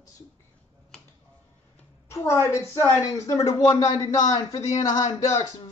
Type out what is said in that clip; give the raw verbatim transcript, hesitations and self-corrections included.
Private signings, number to one ninety-nine for the Anaheim Ducks,